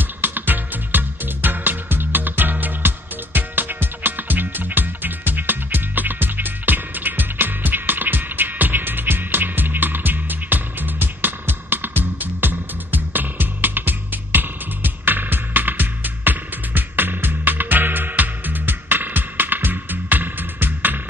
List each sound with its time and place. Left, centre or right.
0.0 s music: right